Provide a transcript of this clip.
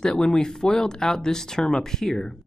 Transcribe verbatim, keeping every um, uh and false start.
That when we FOILed out this term up here,